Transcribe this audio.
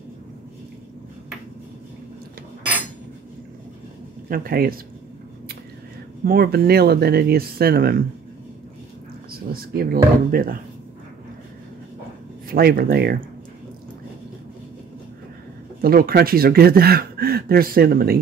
Okay, it's more vanilla than it is cinnamon. So let's give it a little bit of flavor there. The little crunchies are good though. They're cinnamony.